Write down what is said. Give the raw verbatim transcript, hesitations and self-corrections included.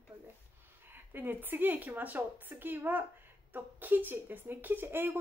でね、次へ行きましょう。次はと生地ですね。生地、英語。